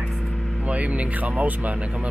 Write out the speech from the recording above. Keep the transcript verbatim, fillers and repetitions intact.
Mal eben den Kram ausmachen, dann kann man.